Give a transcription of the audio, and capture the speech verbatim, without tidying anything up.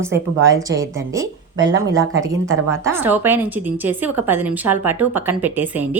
సేపు బాయిల్ చేయొద్దండి. బెల్లం ఇలా కరిగిన తర్వాత స్టవ్ పై నుంచి దించేసి ఒక పది నిమిషాల పాటు పక్కన పెట్టేసేయండి.